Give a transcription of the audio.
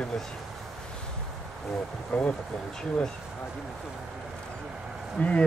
Вот, у кого-то получилось. И